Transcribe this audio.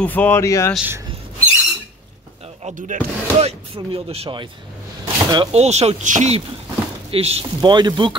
Bouvardias. I'll do that right from the other side. Also cheap is by the book.